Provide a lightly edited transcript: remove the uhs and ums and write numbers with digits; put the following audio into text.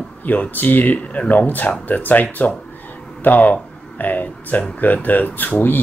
有机农场的栽种到整个的厨艺。